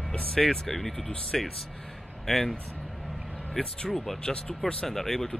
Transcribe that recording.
a sales guy, you need to do sales. And it's true, but just 2% are able to